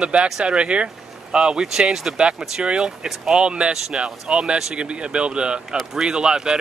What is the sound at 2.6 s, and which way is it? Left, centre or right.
Speech, right.